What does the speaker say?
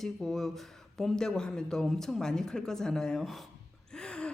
지고 봄 되고 하면 또 엄청 많이 클 거잖아요.